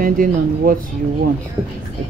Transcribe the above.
Depending on what you want.